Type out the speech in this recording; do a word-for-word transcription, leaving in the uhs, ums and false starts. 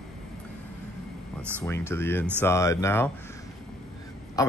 Let's swing to the inside now. I'm